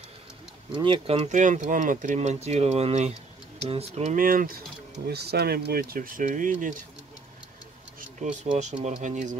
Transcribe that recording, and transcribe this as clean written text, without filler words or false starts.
Мне контент, вам отремонтированный инструмент. Вы сами будете все видеть, что с вашим организмом.